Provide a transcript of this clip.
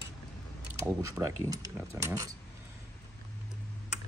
Alguns por aqui, exatamente.